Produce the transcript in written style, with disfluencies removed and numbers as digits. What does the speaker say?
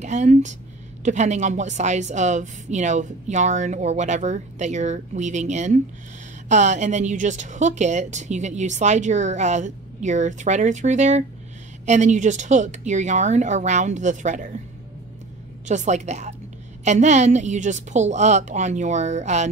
End, depending on what size of, you know, yarn or whatever that you're weaving in. And then you just hook it. You slide your threader through there, and then you just hook your yarn around the threader, just like that. And then you just pull up on your